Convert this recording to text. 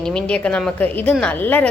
ഡെനിമിന്റെയൊക്കെ നമുക്ക് ഇത് നല്ല.